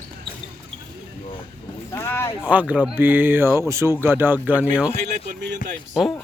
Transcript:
Ah, grabe oh. Kusuga daga niyo. Highlight 1 million times. Oh.